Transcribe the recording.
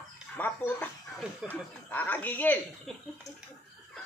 Mga puta. Nakakagigil.